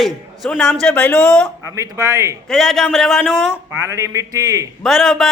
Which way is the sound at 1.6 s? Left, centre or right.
Right.